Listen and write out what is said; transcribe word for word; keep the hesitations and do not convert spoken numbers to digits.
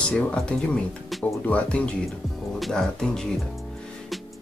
Seu atendimento, ou do atendido, ou da atendida.